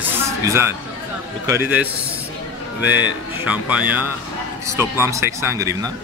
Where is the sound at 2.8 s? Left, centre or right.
Left.